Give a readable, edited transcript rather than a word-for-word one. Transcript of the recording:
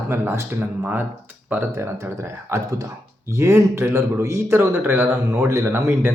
ಆದ್ಮೇಲೆ ಲಾಸ್ಟ್ ನನ್ನ ಮಾತು ಬರುತ್ತೆ ಏನಂತ ಹೇಳಿದ್ರೆ, ಅದ್ಭುತ. ಏನು ಟ್ರೈಲರ್ಗಳು! ಈ ಥರ ಒಂದು ಟ್ರೈಲರ್ ನಾನು ನೋಡಲಿಲ್ಲ ನಮ್ಮ ಇಂಡಿಯನ್.